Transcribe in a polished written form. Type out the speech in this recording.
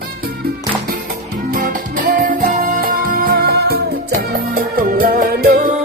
หมดเวลา จำต้องลาน้อ